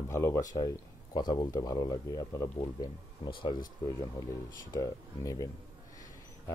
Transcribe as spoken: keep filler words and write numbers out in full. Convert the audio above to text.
ভালোবাসায় কথা বলতে ভালো লাগে, আপনারা বলবেন, কোনো সাজেস্ট প্রয়োজন হলে সেটা নেবেন।